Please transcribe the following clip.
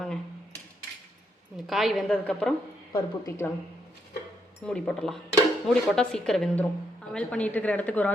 வாங்க, இந்த காய் வெந்ததுக்கப்புறம் பருப்பு ஊற்றிக்கலாம். மூடி போட்டுடலாம். மூடி போட்டால் சீக்கிரம் வெந்துடும். சமையல் பண்ணிகிட்டு இருக்கிற இடத்துக்கு ஒரு ஆள்.